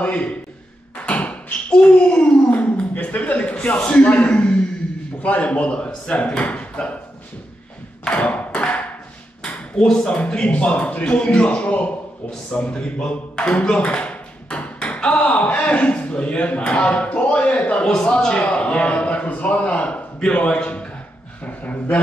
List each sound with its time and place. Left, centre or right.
0.0 s speech: left
1.0 s a sound: left
5.2 s speech: left
8.0 s tap: left
9.4 s speech: centre